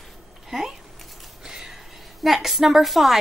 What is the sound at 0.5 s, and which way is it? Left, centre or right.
Speech, centre.